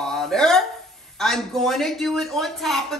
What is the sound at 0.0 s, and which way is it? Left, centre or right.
Hiccup, centre.